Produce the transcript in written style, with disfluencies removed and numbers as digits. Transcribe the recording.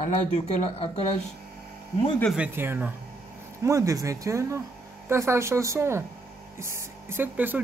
À quel âge? Moins de 21 ans. Moins de 21 ans. Dans sa chanson, cette personne.